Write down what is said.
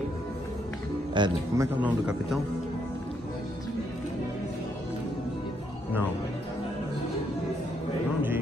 Edna, como é que é o nome do capitão? Não. Não.